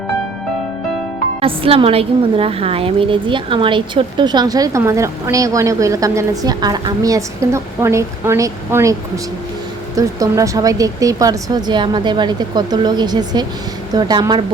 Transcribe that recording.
আসসালামু আলাইকুম বন্ধুরা, হাই, আমি রেজিয়া। আমার এই ছোট্ট সংসারে তোমাদের অনেক অনেক welcome জানাচ্ছি। আর আমি আজকে কিন্তু অনেক অনেক অনেক খুশি। তো তোমরা সবাই দেখতেই পারছো যে আমাদের বাড়িতে কত লোক এসেছে। তো এটা আমার।